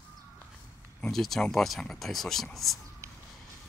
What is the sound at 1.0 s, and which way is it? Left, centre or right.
Speech, centre.